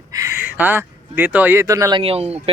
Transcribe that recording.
Ha? Dito, ito na lang yung.